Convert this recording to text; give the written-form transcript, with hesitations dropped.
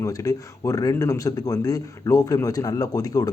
வச்சுட்டு ஒரு 2 நிமிஷத்துக்கு வந்து லோ ஃப்ளேமில் வச்சு நல்லா கொதிக்க விடுங்க.